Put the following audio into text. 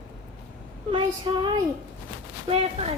ไม่ใช่ แม่ค่ะ